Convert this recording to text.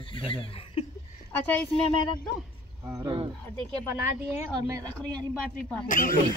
अच्छा इसमें मैं रख दूँ? हाँ, रख दो। और देखिए बना दिए हैं और मैं रख रही हूँ। अरे बाप रे बाप।